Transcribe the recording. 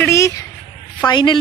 Finally.